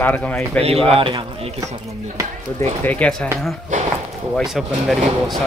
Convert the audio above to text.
का मैं पहली बार यहाँ एकेश्वर मंदिर, तो देखते हैं कैसा है यहाँ। तो भाई सब बंदर भी बहुत सारे।